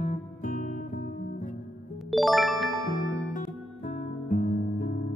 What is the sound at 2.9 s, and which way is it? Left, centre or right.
Music, left.